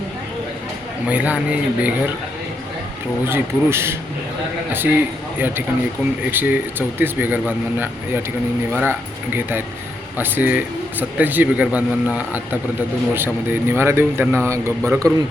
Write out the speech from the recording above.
महिला आणि बेघर प्रभुजी पुरुष अशी या ठिकाणी एकूण 134 बेघर बांधवांना या ठिकाणी निवारा घेत आहेत. 587 बेघर बांधवांना आत्तापर्यंत 2 वर्षामध्ये निवारा देऊन त्यांना बरं करून.